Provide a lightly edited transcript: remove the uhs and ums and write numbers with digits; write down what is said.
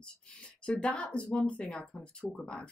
So that is one thing I kind of talk about.